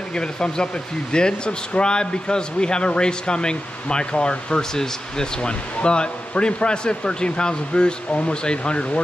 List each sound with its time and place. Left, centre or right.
0.1 s speech: left